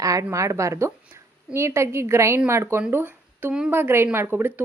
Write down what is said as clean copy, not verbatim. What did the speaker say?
Add ಮಾಡಬಾರ್ದು. ನೀಟಾಗಿ grind ಮಾಡಿಕೊಂಡು, ತುಂಬ ಗ್ರೈಂಡ್ ಮಾಡ್ಕೊಬಿಡಿ.